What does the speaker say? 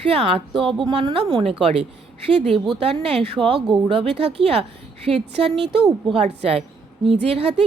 সে আত্ম অবমাননা মনে করে। সে দেবতার ন্যায় স্বগৌরবে থাকিয়া স্বেচ্ছান্বিত উপহার চায়, নিজের হাতে।